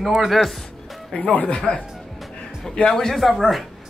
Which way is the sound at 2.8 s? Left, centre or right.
Centre.